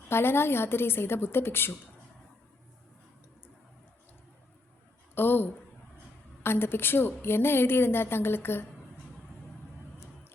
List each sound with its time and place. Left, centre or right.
0.1 s a woman's voice: left
5.1 s a sound: left
6.4 s a woman's voice: left